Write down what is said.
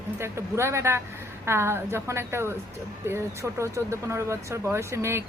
কিন্তু একটা বুড়া বেটা যখন একটা ছোট 14-15 বছর বয়সে মেয়ে।